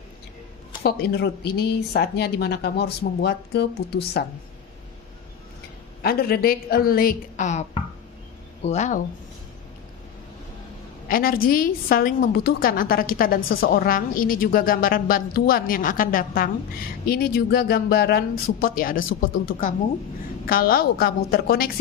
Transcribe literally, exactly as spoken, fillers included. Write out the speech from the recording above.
Fork in the road, ini saatnya dimana kamu harus membuat keputusan. Under the deck, a leg up. Wow. Energi saling membutuhkan antara kita dan seseorang. Ini juga gambaran bantuan yang akan datang. Ini juga gambaran support ya, ada support untuk kamu. Kalau kamu terkoneksi.